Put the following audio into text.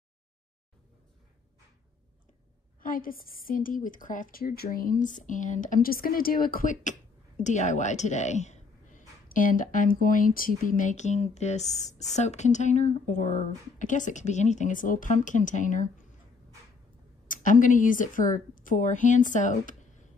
Hi, this is Cindy with Craft Your Dreamzz, and I'm just going to do a quick DIY today. And I'm going to be making this soap container, or I guess it could be anything. It's a little pump container. I'm going to use it for hand soap.